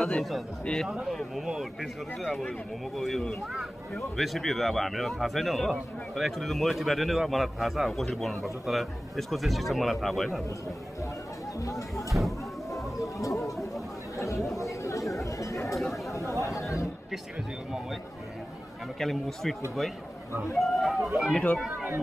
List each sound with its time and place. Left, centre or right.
0.0 s a man's voice: centre
0.8 s a man's voice: centre
12.1 s speech: right
12.9 s chatter: left
14.1 s speech: left
14.6 s chatter: left
15.7 s chatter: centre
16.1 s chatter: left
18.9 s a man's voice: centre
20.5 s a man's voice: centre
21.3 s speech: centre
21.6 s speech: right